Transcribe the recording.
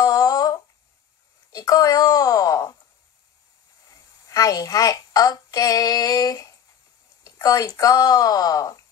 う？行こうよ。はいはい、オッケー。行こう行こう。